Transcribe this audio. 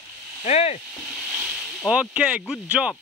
Hey. Okay, good job.